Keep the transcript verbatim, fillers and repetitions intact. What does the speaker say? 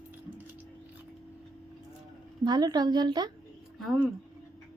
ভালো টক ঝালটা। হুম।